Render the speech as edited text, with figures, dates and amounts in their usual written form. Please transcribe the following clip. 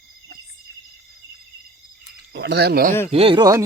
ಹೊಡೆದ ಇಲ್ಲ. ಏ ಇರೋ.